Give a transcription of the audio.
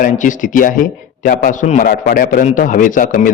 स्थिती आहे. त्यापासून मराठवाड्यापर्यंत हवेचा कमी.